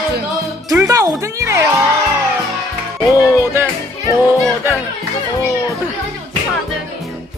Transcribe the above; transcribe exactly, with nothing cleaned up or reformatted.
둘 다 오 등이래요. 오 등, 오 등, 오 등. 사 등이요.